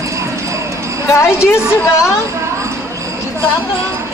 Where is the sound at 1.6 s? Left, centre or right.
Centre.